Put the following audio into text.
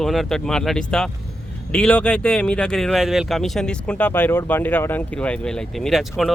Owner తోటి మాట్లాడిస్తా. డీలోకి అయితే మీ దగ్గర 25,000 కమిషన్ తీసుకుంటా. బై రోడ్ బండి రావడానికి 25,000 అయితే. మీరు వచ్చుకోండి.